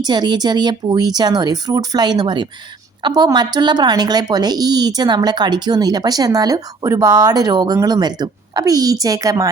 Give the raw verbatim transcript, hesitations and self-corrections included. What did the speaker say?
ചെറിയ ചെറിയ പൂയീച്ച എന്ന് പറയും, ഫ്രൂട്ട് ഫ്ലൈ എന്ന് പറയും. അപ്പോൾ മറ്റുള്ള പ്രാണികളെ പോലെ ഈ ഈച്ച നമ്മളെ കടിക്കുകയൊന്നുമില്ല, പക്ഷെ എന്നാലും ഒരുപാട് രോഗങ്ങളും വരുത്തും. അപ്പോൾ ഈ ഈച്ചയൊക്കെ.